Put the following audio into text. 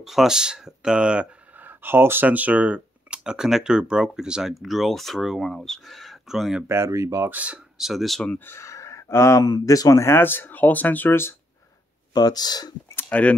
Plus the Hall sensor connector broke because I drilled through when I was drilling a battery box. So this one has Hall sensors, but I didn't.